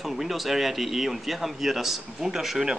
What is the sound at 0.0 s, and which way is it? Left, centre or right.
Speech, centre.